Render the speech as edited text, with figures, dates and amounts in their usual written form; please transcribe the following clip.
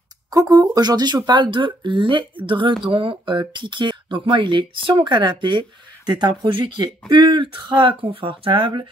Coucou, aujourd'hui je vous parle de l'édredon piqué. Donc moi il est sur mon canapé. C'est un produit qui est ultra confortable.